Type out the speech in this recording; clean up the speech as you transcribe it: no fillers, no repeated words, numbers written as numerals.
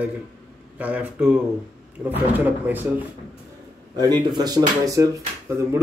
I have to freshen up myself. I need to freshen up myself. அது.